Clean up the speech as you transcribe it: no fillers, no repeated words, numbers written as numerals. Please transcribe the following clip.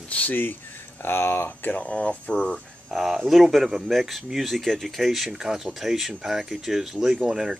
Going to offer a little bit of a mix: music education, consultation packages, legal and